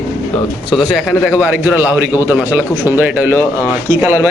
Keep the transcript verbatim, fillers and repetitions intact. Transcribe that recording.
So দর্শক, এখানে দেখাবো আরেক জোড়া লাহোরি কবুতর, মাশাআল্লাহ খুব সুন্দর। এটা হলো কি কালার ভাই?